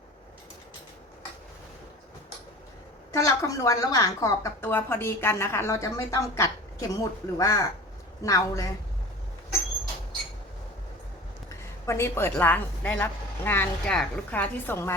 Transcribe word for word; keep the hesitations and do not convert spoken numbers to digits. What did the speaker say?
ถ้าเราคำนวณระหว่างขอบกับตัวพอดีกันนะคะ เราจะไม่ต้องกัดเข็มหมุดหรือว่าเนาเลย วันนี้เปิดร้านได้รับงานจากลูกค้าที่ส่งมา